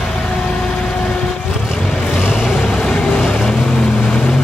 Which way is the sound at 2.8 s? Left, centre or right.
Centre.